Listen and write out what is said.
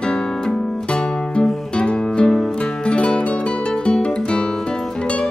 (no speech)